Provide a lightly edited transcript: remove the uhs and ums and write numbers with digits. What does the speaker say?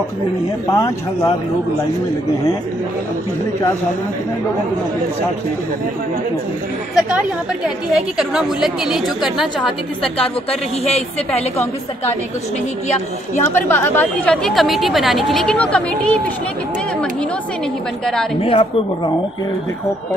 नौकरी नहीं है, 5000 लोग लाइन में लगे हैं। अब पिछले 4 सालों में कितने लोगों को नौकरी, 60 से लोगों को नौकरी। सरकार यहाँ पर कहती है कि करुणामूलक के लिए जो करना चाहती थी सरकार वो कर रही है, इससे पहले कांग्रेस सरकार ने कुछ नहीं किया। यहाँ पर बात की जाती है कमेटी बनाने की, लेकिन वो कमेटी पिछले कितने महीनों से नहीं बनकर आ रही है। मैं आपको बोल रहा हूँ कि देखो,